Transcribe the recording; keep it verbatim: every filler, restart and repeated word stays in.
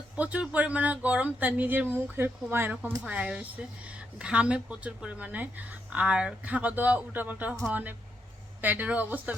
প্রচুর পরিমাণে গরম, তার নিজের মুখের খোমা এরকম হয়ে রয়েছে, ঘামে প্রচুর পরিমাণে। আর খাওয়া দাওয়া উল্টাপাল্টা হওয়া, প্যাডেরও অবস্থা।